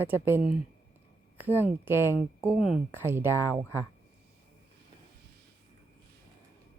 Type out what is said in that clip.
ก็จะเป็น เครื่องแกงกุ้งไข่ดาวค่ะ